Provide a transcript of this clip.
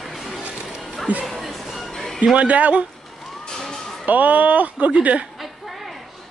You want that one? Oh, go get that. I crashed.